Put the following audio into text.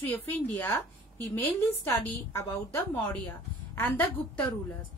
Of India, he mainly studied about the Maurya and the Gupta rulers.